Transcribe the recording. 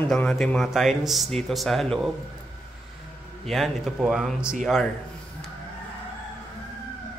Ang ating mga tiles dito sa loob. Yan, ito po ang CR.